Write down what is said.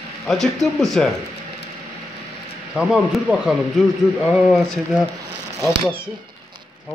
Acıktın mı sen? Tamam dur bakalım, dur dur. Aa Seda ablası.